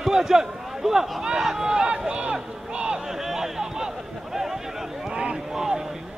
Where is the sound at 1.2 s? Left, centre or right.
Centre.